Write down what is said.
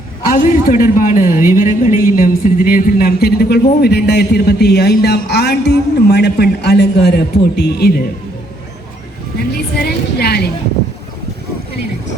அவர் தொடர்பான விவரங்களை இன்னும் சிறிது நேரத்தில் நாம் தெரிந்து கொள்வோம். 2025ஆம் ஆண்டின் மணப்பெண் அலங்கார போட்டி இது. நந்தீஸ்வரன் யாழினி, கிளிநொச்சி.